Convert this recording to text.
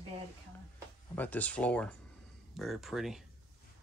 How about this floor? Very pretty.